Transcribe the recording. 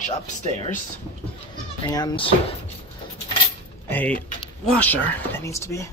Upstairs and a washer that needs to be